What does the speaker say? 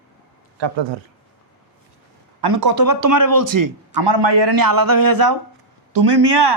কাপটা ধর। আমি কতবার তোমারে বলছি আমার মাইয়ারে নিয়ে আলাদা হয়ে যাও, তুমি মিয়া।